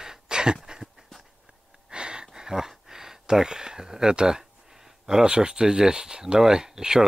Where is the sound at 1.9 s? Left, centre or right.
Right.